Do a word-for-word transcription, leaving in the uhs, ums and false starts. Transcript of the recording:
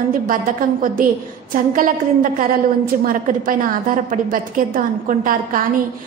బద్ధకం కొద్దీ చంకల క్రింద కర్రలు ఉంచి మరొకరిపైన ఆధారపడి బతికేద్దాం అనుకుంటారు. కానీ